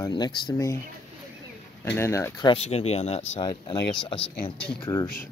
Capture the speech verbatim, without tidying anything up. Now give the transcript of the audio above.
Next to me. And then uh, crafts are gonna be on that side. And I guess us antiquers.